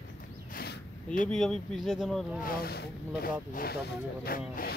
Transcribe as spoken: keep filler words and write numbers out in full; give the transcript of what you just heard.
ये भी अभी पिछले दिनों मुलाकात हुई है, तब हुई है, वरना।